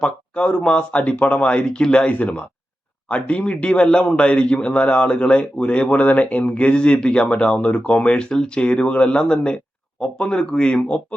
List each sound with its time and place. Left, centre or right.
0.0 s a man's voice: left
2.1 s a man's voice: left